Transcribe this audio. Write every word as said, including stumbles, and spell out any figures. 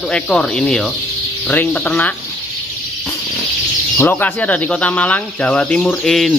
Ekor ini yo, ring peternak. Lokasi ada di Kota Malang, Jawa Timur, Indonesia.